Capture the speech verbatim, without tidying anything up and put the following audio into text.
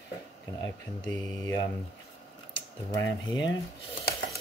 I'm gonna open the, um, the RAM here.